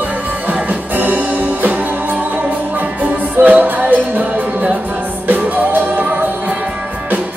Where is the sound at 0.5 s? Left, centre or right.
Right.